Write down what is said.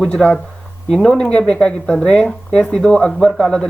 ಗುಜರಾತ್. ಇನ್ನೂ ನಿಮಗೆ ಬೇಕಾಗಿತ್ತಂದ್ರೆ, ಎಸ್, ಇದು ಅಕ್ಬರ್ ಕಾಲದಲ್ಲಿ.